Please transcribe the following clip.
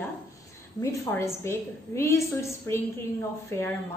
Mid forest bag, rich with sprinkling of fair.